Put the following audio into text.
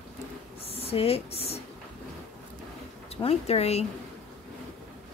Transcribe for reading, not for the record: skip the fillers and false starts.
6, 23.